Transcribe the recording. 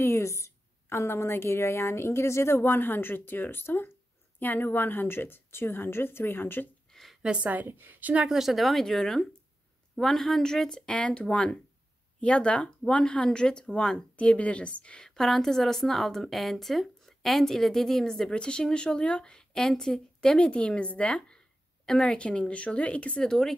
100 anlamına geliyor. Yani İngilizce'de 100 diyoruz, tamam? Yani 100, 200, 300 vesaire. Şimdi arkadaşlar, devam ediyorum. 101 ya da 101 diyebiliriz. Parantez arasına aldım and'i. And ile dediğimizde British English oluyor. And'i demediğimizde American English oluyor. İkisi de doğru.